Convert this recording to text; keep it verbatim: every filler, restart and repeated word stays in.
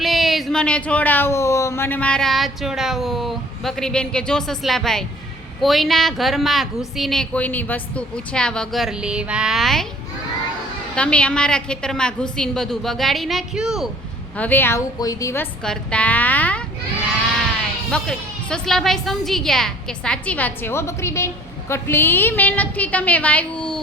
Please મને છોડાવો, મને મારા હાથ છોડાવો. બકરીબેન કે જો સસલાભાઈ, કોઈના ઘરમાં ઘૂસીને કોઈની વસ્તુ પૂછ્યા વગર લેવાય? તમે અમારા ખેતરમાં ઘૂસીને બધું બગાડી નાખ્યું. હવે આવું કોઈ દિવસ કરતા નહીં. બકરી સસલાભાઈ સમજી ગયા કે સાચી વાત છે હો બકરીબેન, કેટલી મહેનતથી તમે વાવ્યું.